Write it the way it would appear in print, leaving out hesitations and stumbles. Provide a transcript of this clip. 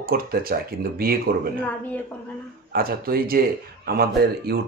করতে চায় কিন্তু বিয়ে করবে না। না, বিয়ে করবে না। আচ্ছা, তো এই যে আমাদের।